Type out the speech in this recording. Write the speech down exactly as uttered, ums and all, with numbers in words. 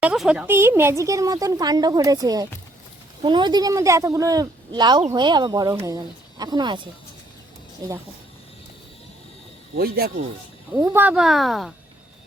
দেখো সত্যি ম্যাজিকের মতন কাণ্ড ঘটেছে। পনেরো দিনের মধ্যে এতগুলো লাউ হয়ে আবার বড় হয়ে গেল, এখনো আছে। এই দেখো, ওই দেখো। ও বাবা।